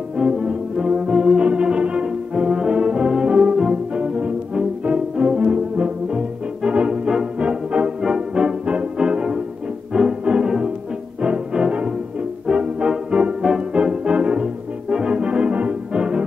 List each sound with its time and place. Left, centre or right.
0.2 s brass instrument: centre
3.5 s music: centre